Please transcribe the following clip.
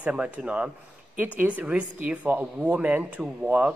Example 2 no. It is risky for a woman to walk.